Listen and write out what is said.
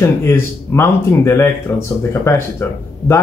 Is mounting the electrodes of the capacitor.